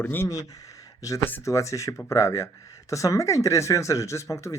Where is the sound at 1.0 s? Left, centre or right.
Left.